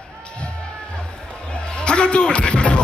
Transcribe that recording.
I gonna do it.